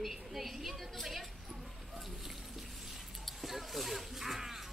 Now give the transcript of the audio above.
नहीं, ये दे दो भैया।